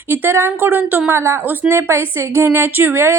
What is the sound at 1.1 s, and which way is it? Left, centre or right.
A woman's voice, right.